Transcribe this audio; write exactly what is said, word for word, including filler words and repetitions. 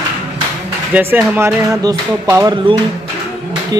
जैसे हमारे यहाँ दोस्तों पावर लूम की।